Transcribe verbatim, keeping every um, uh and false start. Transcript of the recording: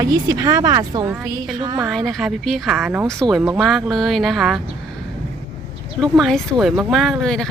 ยี่สิบห้า บาทส่งฟรีเป็นลูกไม้นะคะ พี่ๆค่ะน้องสวยมากๆเลยนะคะ ลูกไม้สวยมากๆเลยนะคะ